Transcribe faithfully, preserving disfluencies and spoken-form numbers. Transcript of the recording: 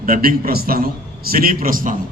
Dubbing ప్రస్థానం, సినీ ప్రస్థానం.